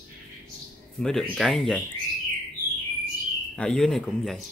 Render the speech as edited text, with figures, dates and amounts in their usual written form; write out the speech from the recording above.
Mới được cái như vậy. Ở dưới này cũng vậy.